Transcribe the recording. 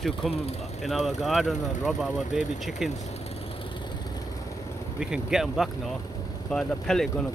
To come in our garden and rob our baby chickens. We can get them back now, but the pellet gonna.